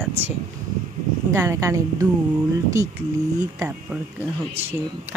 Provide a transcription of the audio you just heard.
যাচ্ছে। কানের দুল, টিকলি, তারপর হচ্ছে।